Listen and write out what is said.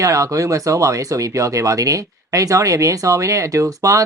ရတာဂုဏ်ယူမဆုံးပါပဲဆိုပြီးပြောခဲ့ပါသေးတယ်။အဲဒီအကြောင်းတွေအပြင်ဆော်မင်းနဲ့အတူစပါ။